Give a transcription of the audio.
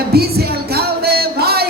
Vice Alcalde.